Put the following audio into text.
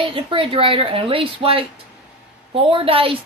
In the refrigerator and at least wait 4 days.